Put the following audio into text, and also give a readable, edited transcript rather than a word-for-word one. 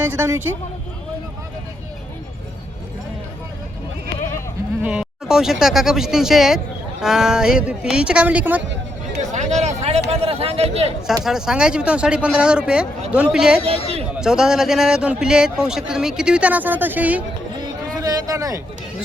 यांच्या दावणीची पाहू शकता, काकापाशी 300 आहेत. हे हिची काय म्हणली किंमत? सांगायला 15.5 सांगायचे. सांगायची मित्रांनो 15,500 रुपये. दोन पिले आहेत, 14,000ला देणार आहे. दोन पिले आहेत, पाहू शकता तुम्ही. किती वितान असणार आता शेळी? दुसरे येता नाही.